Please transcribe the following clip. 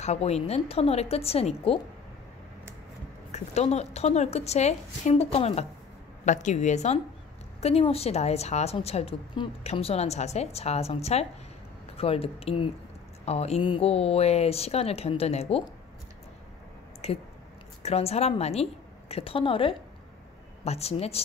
가고 있는 터널의 끝은 있고 그 터널 끝에 행복감을 맞기 위해선 끊임없이 나의 자아성찰도 겸손한 자세, 자아성찰, 그걸 인고의 시간을 견뎌내고 그런 사람만이 그 터널을 마침내.